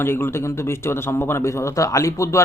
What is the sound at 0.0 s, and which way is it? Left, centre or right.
A man's voice, left.